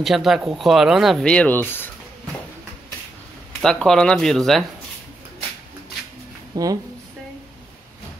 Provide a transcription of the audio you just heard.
Tá com coronavírus. Tá com coronavírus, é? Não sei.